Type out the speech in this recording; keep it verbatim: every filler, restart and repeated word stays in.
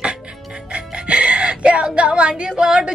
Kayak nggak mandi selama.